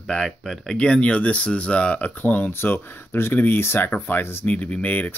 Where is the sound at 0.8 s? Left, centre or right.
Centre.